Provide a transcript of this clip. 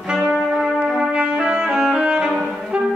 (no speech)